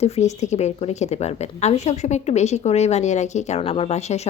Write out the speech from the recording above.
Fridge থেকে বের করে খেতে পারবেন। আমি সবসময় একটু বেশি করে বানিয়ে রাখি, কারণ আমার বাসায়।